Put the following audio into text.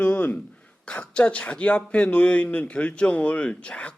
각자 자기 앞에 놓여 있는 결정을.